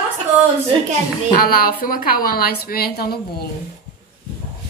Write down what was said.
Gostoso, quer ver? Ah lá, o filma Cauã lá experimentando o bolo.